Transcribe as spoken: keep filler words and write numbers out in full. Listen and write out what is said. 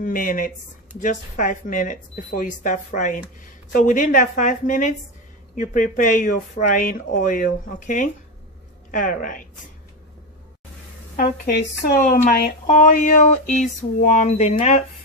Minutes, just five minutes before you start frying. So within that five minutes, you prepare your frying oil. Okay, all right. Okay, so my oil is warmed enough.